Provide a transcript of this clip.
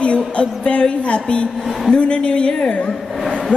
You a very happy Lunar New Year.